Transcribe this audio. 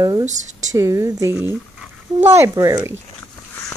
Goes to the library.